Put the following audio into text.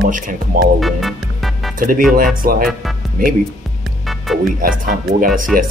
Much can Kamala win? Could it be a landslide? Maybe. But we gotta see as